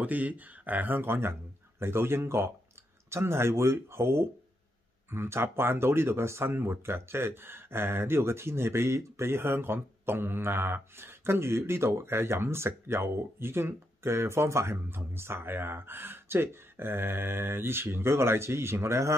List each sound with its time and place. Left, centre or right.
0.0 s speech: right